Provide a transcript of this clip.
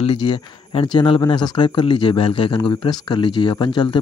लीजिए and channel पर नया सब्सक्राइब कर लीजिए, बेल के आइकन को भी प्रेस कर लीजिए। अपन चलते।